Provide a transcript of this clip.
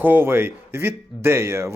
Huawei від Deye.